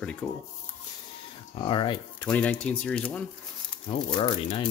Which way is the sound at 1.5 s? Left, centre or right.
Left.